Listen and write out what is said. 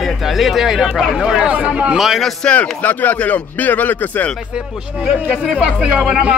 Later, you're in a problem. No worry yourself. Mind yourself. That's what I tell you. Behave a little self. I say push me. You see the box you have on?